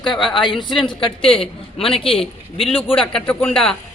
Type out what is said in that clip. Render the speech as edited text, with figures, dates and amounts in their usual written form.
ఆ ఇన్సూరెన్స్ కడితే మనకి బిల్లు కూడా కట్టకుండా.